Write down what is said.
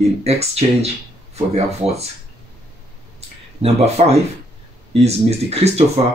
In exchange for their votes. Number 5 is Mr. Christopher.